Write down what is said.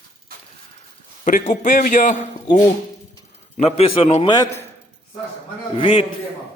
Прикупив я у написано мед Саша, в мене одна проблема.